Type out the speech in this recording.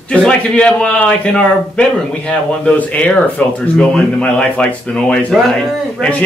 Just like if you have one, like in our bedroom, we have one of those air filters going, and my wife likes the noise at night. And she